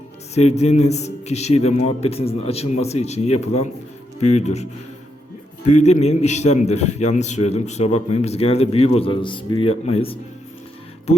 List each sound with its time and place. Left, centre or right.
0.3 s a man's voice: left